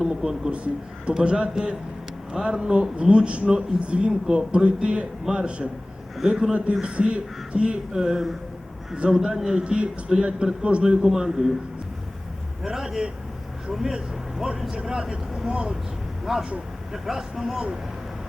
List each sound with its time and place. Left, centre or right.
0.1 s speech: centre
0.5 s a man's voice: right; by 11.5 s centre
12.6 s a man's voice: centre
16.3 s speech: centre